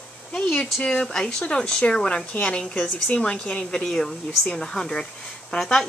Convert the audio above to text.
Hey YouTube, I usually don't share what I'm canning because you've seen one canning video, you've seen 100, but I thought